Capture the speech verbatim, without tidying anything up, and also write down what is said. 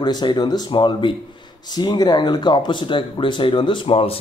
Side வந்து small B, சிங்கிற ஆங்கிளுக்கு ஆப்போசிட்டாக இருக்கக்கூடிய சைடு வந்து ஸ்மால் சி.